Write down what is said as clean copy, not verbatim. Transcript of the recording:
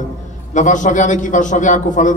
Dla warszawianek i warszawiaków, ale